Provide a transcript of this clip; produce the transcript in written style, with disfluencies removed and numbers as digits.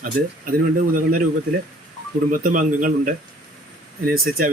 അതിനുവേണ്ടി ഉതകുന്ന രൂപത്തിൽ കുടുംബത്തും അംഗങ്ങളുണ്ട്. അതിനനുസരിച്ച്.